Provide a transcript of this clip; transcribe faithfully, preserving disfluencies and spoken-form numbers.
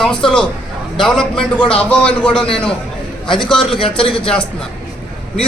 సంస్థలు డెవలప్మెంట్ కూడా అవ్వవని కూడా నేను అధికారులకు హెచ్చరిక చేస్తున్నాను. మీరు.